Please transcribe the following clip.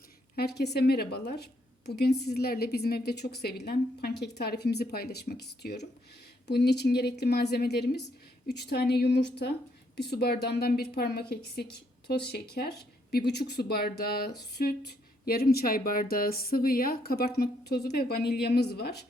Herkese merhabalar. Bugün sizlerle bizim evde çok sevilen pankek tarifimizi paylaşmak istiyorum. Bunun için gerekli malzemelerimiz 3 tane yumurta, 1 su bardağından bir parmak eksik toz şeker, 1,5 su bardağı süt, yarım çay bardağı sıvı yağ, kabartma tozu ve vanilyamız var.